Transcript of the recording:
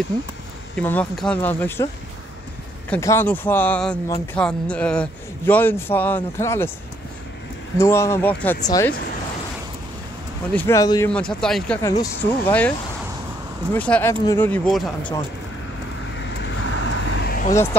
Die man machen kann, wenn man möchte. Man kann Kanu fahren, man kann Jollen fahren, man kann alles. Nur man braucht halt Zeit. Und ich bin also jemand, ich habe da eigentlich gar keine Lust zu, weil ich möchte halt einfach mir nur die Boote anschauen. Und das